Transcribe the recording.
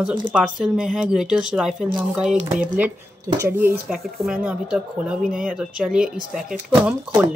के पार्सल में है ग्रेटेस्ट राइफल नाम का एक बेब्लेड। तो चलिए इस पैकेट को मैंने अभी तक खोला भी नहीं है, तो चलिए इस पैकेट को हम खोल।